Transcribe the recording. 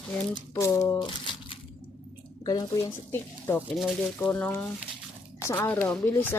Yan po. Galing po yan sa TikTok. In-order ko nung isang araw. Bilis.